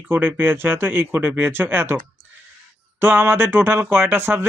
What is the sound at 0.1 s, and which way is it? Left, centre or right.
Speech, right.